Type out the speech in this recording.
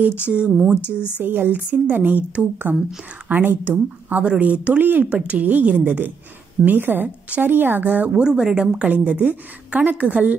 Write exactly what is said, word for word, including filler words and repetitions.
பேச்சு, மூச்சு, செயல், சிந்தனை, தூக்கம் அனைத்தும் அவருடைய தொழிலை பற்றியே இருந்தது. மிக சரியாக ஒரு வருடம் கழிந்தது. கணக்குகள்.